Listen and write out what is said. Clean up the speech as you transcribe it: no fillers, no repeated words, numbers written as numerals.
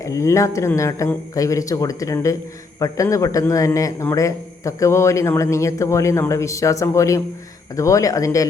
എല്ലാത്തിനും നേട്ടം കൈവരിച്ചു കൊടുത്തിട്ടുണ്ട്. പെട്ടെന്ന് പെട്ടെന്ന് തന്നെ നമ്മുടെ തക്കവ പോലെ, നമ്മുടെ നിയ്യത്ത് പോലെയും നമ്മുടെ വിശ്വാസം പോലെയും അതുപോലെ അതിന്റെ.